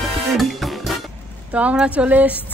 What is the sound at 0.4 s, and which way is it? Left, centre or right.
Music, centre.